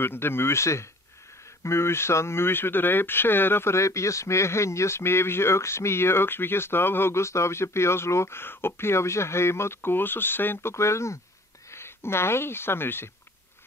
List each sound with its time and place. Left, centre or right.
0.0 s speech: left